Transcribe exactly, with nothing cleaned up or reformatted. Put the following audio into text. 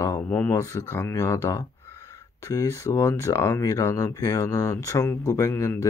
뭐뭇을 강요하다. Twist one's arm이라는 표현은 천구백 년대.